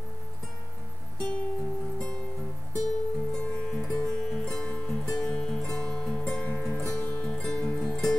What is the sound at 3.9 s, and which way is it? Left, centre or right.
Music, centre.